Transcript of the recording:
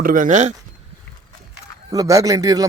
போட்டிருக்காங்க. உள்ள பேக்கில் இன்டீரியர்லாம்.